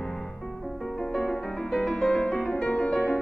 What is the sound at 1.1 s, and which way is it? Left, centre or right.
Music, centre.